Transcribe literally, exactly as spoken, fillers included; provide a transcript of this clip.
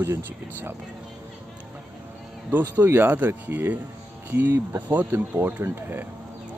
भोजन चिकित्सा पर। दोस्तों, याद रखिए कि बहुत इम्पोर्टेंट है।